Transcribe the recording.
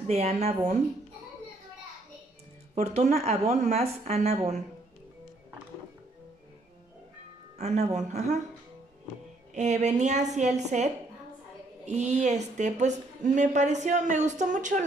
De Anna Bon. Fortuna Avon más Anna Bon. Anna Bon, ajá. Venía así el set y pues me pareció, me gustó mucho.